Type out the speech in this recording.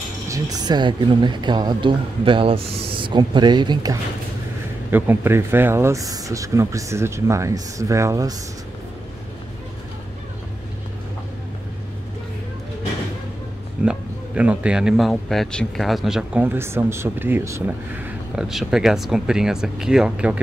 A gente segue no mercado. Velas comprei, vem cá. Eu comprei velas, acho que não precisa de mais velas. Não, eu não tenho animal, pet em casa, nós já conversamos sobre isso, né? Agora deixa eu pegar as comprinhas aqui, ó, que é o que